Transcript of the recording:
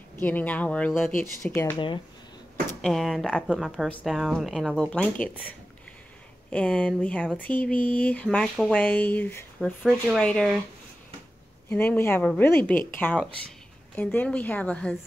Getting our luggage together, and I put my purse down and a little blanket. And we have a TV, microwave, refrigerator, and then we have a really big couch. And then we have a husband.